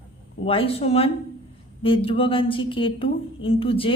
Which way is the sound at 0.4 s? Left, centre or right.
Left.